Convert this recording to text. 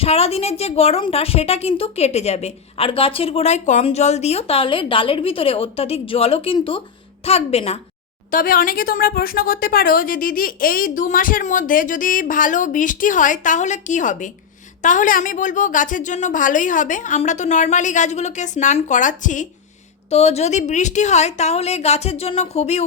সারাদিনের যে গরমটা সেটা কিন্তু কেটে যাবে। আর গাছের গোড়ায় কম জল দিও, তাহলে ডালের ভিতরে অত্যাধিক জলও কিন্তু থাকবে না। তবে অনেকে তোমরা প্রশ্ন করতে পারো যে দিদি, এই 2 মাসের মধ্যে যদি ভালো বৃষ্টি হয় তাহলে কি হবে? তাহলে আমি বলবো গাছের জন্য ভালোই হবে। আমরা তো নর্মালি গাছগুলোকে স্নান করাচ্ছি, তো যদি বৃষ্টি হয় তাহলে গাছের জন্য খুবই।